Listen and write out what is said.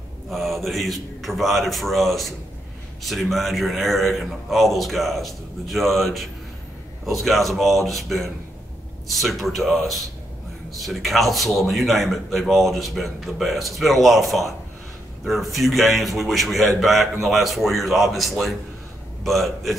That he's provided for us, and city manager and Eric and all those guys, the judge, those guys have all just been super to us. And city council, I mean, you name it, they've all just been the best. It's been a lot of fun. There are a few games we wish we had back in the last 4 years, obviously, but it's